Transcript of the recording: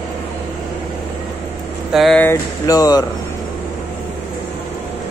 Third floor.